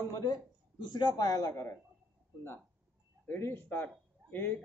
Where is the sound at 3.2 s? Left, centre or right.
Left.